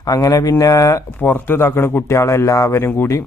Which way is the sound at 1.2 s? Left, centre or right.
Left.